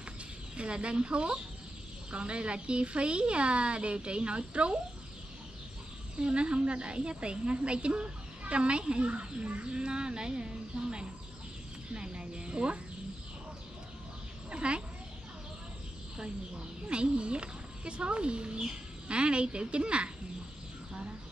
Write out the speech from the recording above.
Đây là đơn thuốc, còn đây là chi phí điều trị nội trú. Nó không ra để giá tiền ha. Đây 900 mấy hả gì? Ừ, nó để trong này nè. Này là gì? Ủa? Phải. Coi gì vậy? Cái này gì á? Cái số gì? À đây 1,9 triệu à. Ừ, coi đó.